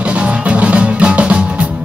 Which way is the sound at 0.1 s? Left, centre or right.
Right.